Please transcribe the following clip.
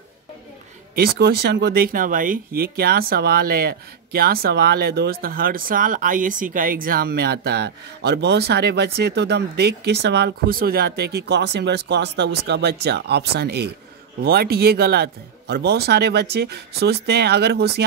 इस क्वेश्चन को देखना भाई, ये क्या सवाल है, क्या सवाल है दोस्त। हर साल आईएससी का एग्जाम में आता है और बहुत सारे बच्चे तो एकदम देख के सवाल खुश हो जाते हैं कि cos inverse cos तब उसका बच्चा option A, what ये गलत है। और बहुत सारे बच्चे सोचते हैं अगर होशियार।